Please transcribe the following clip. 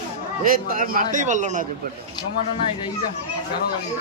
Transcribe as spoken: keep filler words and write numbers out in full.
এ তার মারতেই পারলো না জব্বর। টমাটো নাই, এইটা।